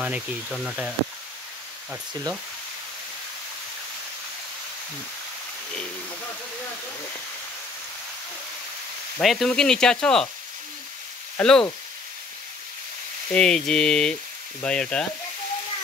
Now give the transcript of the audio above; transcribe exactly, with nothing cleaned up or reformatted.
মানে কি ঝর্ণাটা আসছিল। ভাইয়া তুমি কি নিচে আছো? হ্যালো, এই যে ভাইয়াটা।